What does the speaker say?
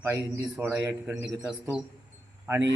पायी दिंडी सोहळा या ठिकाणी निघत असतो आणि.